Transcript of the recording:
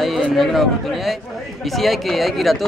Ahí en algunas oportunidades. Y sí, hay que ir a todo.